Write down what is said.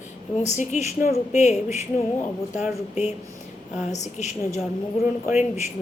এবং শ্রীকৃষ্ণ রূপে, বিষ্ণু অবতার রূপে শ্রীকৃষ্ণ জন্মগ্রহণ করেন, বিষ্ণু।